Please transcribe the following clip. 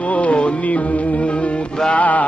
Τον Ιούδα.